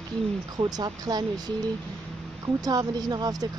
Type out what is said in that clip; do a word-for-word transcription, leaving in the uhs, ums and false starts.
Ging kurz abklären, wie viel Guthaben ich noch auf der